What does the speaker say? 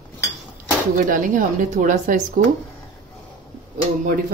Sugar डालेंगे। हमने थोड़ा सा इसको मॉडिफाई।